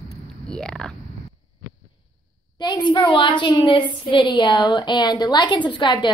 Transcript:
Yeah. Thanks for watching this video, and like and subscribe to